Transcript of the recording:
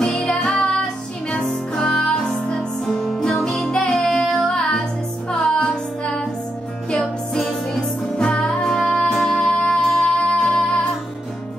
Viraste minhas costas, não me deu as respostas que eu preciso escutar.